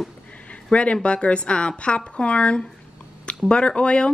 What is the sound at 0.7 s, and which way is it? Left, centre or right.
A woman's voice, left.